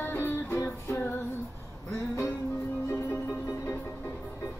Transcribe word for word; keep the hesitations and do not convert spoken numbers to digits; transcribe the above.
Egyptian blue.